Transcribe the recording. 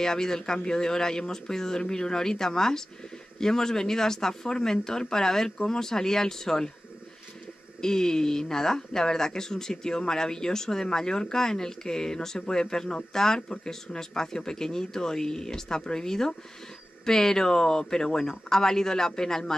Ha habido el cambio de hora y hemos podido dormir una horita más y hemos venido hasta Formentor para ver cómo salía el sol. Y nada, la verdad que es un sitio maravilloso de Mallorca en el que no se puede pernoctar porque es un espacio pequeñito y está prohibido, pero bueno, ha valido la pena el